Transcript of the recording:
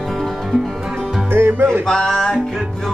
Hey, Millie. If I could go.